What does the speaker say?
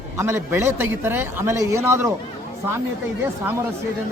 ಆಮೇಲೆ ಬೆಳೆ ತೆಗಿತಾರೆ. ಆಮೇಲೆ ಏನಾದರೂ ಸಾಮ್ಯತೆ ಇದೆ, ಸಾಮರಸ್ಯ ಇದೆ.